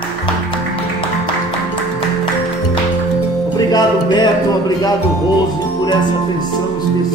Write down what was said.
Obrigado, Beto, obrigado, Rose, por essa atenção especial.